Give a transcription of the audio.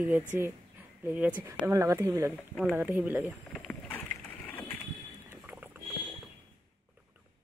গেছে, লেগে গেছে। আমার লাগাতে হেভি লাগে, আমার লাগাতে হেভি লাগে।